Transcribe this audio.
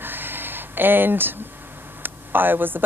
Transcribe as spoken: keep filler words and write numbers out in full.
And I was a bit